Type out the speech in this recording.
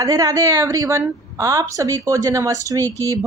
Radhe Radhe everyone, आप सभी को जन्माष्टमी की।